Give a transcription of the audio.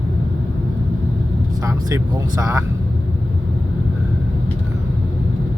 30 องศา